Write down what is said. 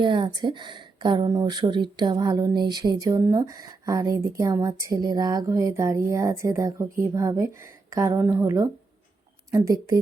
আছে, কারণ ওর শরীরটা ভালো নেই সেই জন্য। আর এদিকে আমার ছেলে রাগ হয়ে দাঁড়িয়ে আছে, দেখো কিভাবে। কারণ হলো দেখতেই।